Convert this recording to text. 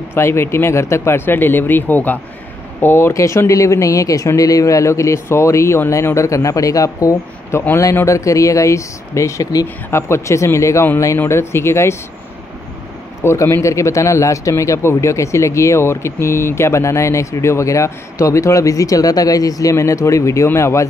580 में घर तक पार्सल डिलीवरी होगा। और cash on delivery नहीं है, cash on delivery वालों के लिए sorry, online order करना पड़ेगा आपको। तो ऑनलाइन ऑर्डर करिए गाइस, बेशकली आपको अच्छे से मिलेगा ऑनलाइन ऑर्डर, ठीक है गाइस। और कमेंट करके बताना लास्ट में कि आपको वीडियो कैसी लगी है और कितनी क्या बनाना है नेक्स्ट वीडियो वगैरह। तो अभी थोड़ा बिजी चल रहा था गाइस, इसलिए मैंने थोड़ी वीडियो में आवाज़।